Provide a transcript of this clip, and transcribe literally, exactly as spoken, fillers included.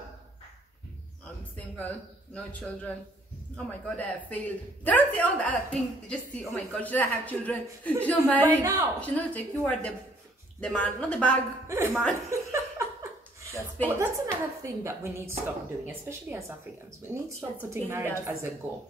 I'm single, no children. Oh my god, I have failed. They don't see all the other things. They just see, oh my god, she doesn't have children. She's not married. By now. She's not secured the the man, not the bag, the man. She has failed. Oh, that's another thing that we need to stop doing, especially as Africans. We need to stop putting marriage as a goal.